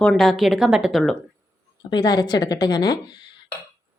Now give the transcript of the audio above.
ഉണ്ടാക്കിയെടുക്കാൻ പറ്റത്തുള്ളൂ. അപ്പോൾ ഇത് അരച്ചെടുക്കട്ടെ ഞാൻ.